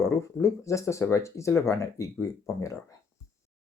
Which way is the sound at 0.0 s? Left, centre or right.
Left.